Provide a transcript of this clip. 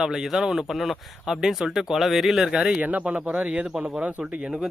அவளை எதனா ஒன்று பண்ணணும் அப்படின்னு சொல்லிட்டு கொலை வெறியில் இருக்காரு. என்ன பண்ண போறாரு ஏது பண்ண போறாருன்னு சொல்லிட்டு எனக்கும்.